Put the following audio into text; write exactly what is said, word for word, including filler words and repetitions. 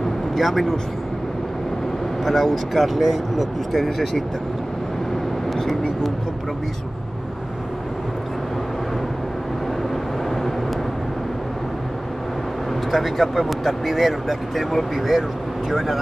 Llámenos para buscarle lo que usted necesita, sin ningún compromiso. Esta finca puede montar viveros, aquí tenemos los viveros, cultivo de naranjas.